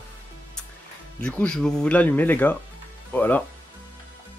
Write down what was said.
Du coup, je vais vous l'allumer les gars. Voilà.